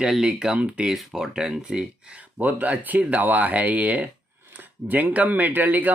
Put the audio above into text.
Metallicum 30 potency बहुत अच्छी दवा है ये। जिंकम मेटालिकम।